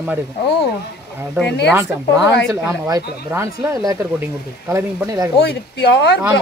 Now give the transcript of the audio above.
மாதிரி இருக்கும். ஓ, பிரான்ஸ்ல. ஆமா, வாய்ப்பில்லை. பிரான்ஸ்ல லேக்கர் கோட்டிங் கொடுத்துருக்கு, கலரிங் பண்ணி லேக்கர். ஓ, இது பியூர்.